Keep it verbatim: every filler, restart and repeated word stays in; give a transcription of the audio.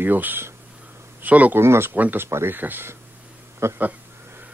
Dios, solo con unas cuantas parejas.